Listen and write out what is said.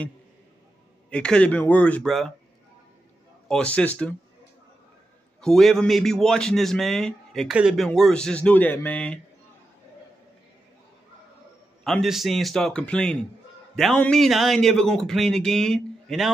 It could have been worse, bruh. Or sister. Whoever may be watching this, man, it could have been worse. Just know that, man. I'm just saying stop complaining. That don't mean I ain't never gonna complain again. And I